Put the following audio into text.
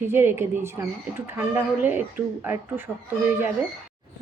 ফ্রিজে রেখে দিয়েছিলাম। একটু ঠান্ডা হলে একটু আর একটু শক্ত হয়ে যাবে।